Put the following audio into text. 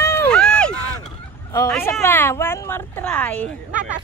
Ay! Oh, isa pa. One more try.